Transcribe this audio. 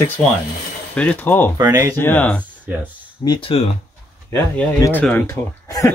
6'1". Very tall. For an Asian, yes. Yes. Me too. Yeah. Me too, I'm tall.